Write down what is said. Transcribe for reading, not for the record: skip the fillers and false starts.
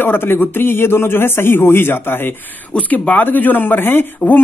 और अतले गोत्रीय, ये दोनों जो है सही हो ही जाता है। उसके बाद के जो नंबर हैं वो।